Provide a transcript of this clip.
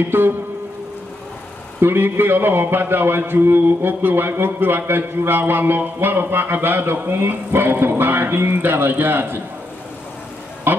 Tó torí pé Ọlọ́run bá dá wa ju, ó gbé wa ga jura wa lọ. Wọ́n rọ̀ fún àbádọ́kún fawqa ba'din darajati.